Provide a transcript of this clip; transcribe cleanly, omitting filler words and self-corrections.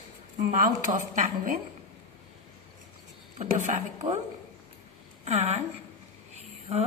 Mouth of penguin. Put the Fevicol and here.